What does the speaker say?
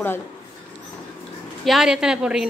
கூடாது. யார் எத்தனை போடுறீங்க?